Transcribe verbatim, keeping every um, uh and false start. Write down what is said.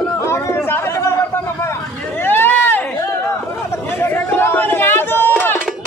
కాదు.